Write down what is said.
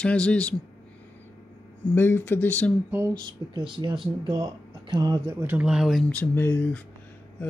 Tez's move for this impulse because he hasn't got a card that would allow him to move.